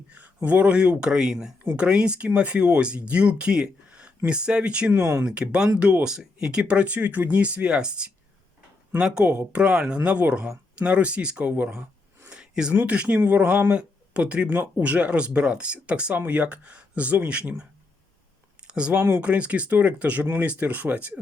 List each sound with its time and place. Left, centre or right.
0.4 s speech: centre
12.3 s a sound: centre
12.7 s speech: centre
18.7 s speech: centre
18.9 s speech: right
19.2 s speech: centre